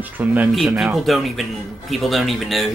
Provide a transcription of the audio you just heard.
From then to now. People don't even know.